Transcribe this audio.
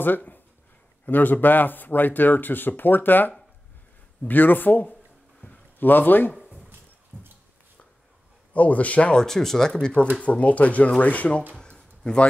And there's a bath right there to support that. Beautiful, lovely. Oh, with a shower too. So that could be perfect for multi-generational. Invite.